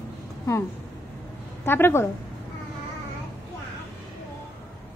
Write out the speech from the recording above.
ହଁ, ତାପରେ କର।